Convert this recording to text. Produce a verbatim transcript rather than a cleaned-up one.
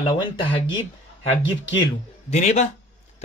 لو انت هتجيب هتجيب كيلو دنيبه.